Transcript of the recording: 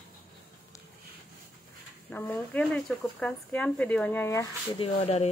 Nah, mungkin dicukupkan sekian videonya ya, video dari